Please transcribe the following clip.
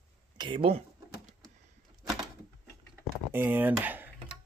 Cable. And